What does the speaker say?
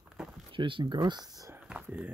Chasing ghosts? Yeah.